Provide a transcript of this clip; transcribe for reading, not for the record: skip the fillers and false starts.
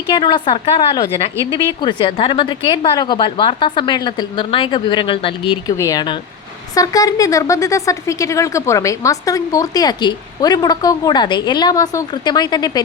ാനുള്ള സർക്കാർ ആലോചന എന്നിവയെക്കുറിച്ച് ധനമന്ത്രി കെ.എൻ. ബാലഗോപാൽ വാർത്താ സമ്മേളനത്തിൽ നിർണായക വിവരങ്ങൾ നൽകിയിരിക്കുകയാണ്. സർക്കാരിന്റെ നിർബന്ധിത സർട്ടിഫിക്കറ്റുകൾക്ക് പുറമെ മസ്റ്ററിംഗ് പൂർത്തിയാക്കി ഒരു മുടക്കവും കൂടാതെ എല്ലാ മാസവും കൃത്യമായി തന്നെ.